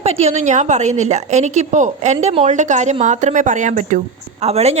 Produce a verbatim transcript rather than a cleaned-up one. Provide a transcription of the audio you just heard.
പറ്റിയൊന്നും ഞാൻ പറയുന്നില്ല. എനിക്കിപ്പോൾ എന്റെ മോളുടെ കാര്യം മാത്രമേ പറയാൻ പറ്റൂ. അവളെ.